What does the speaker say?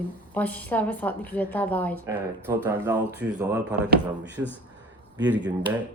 Bahşişler ve saatlik ücretler dahil. Evet, totalde 600 dolar para kazanmışız. Bir günde.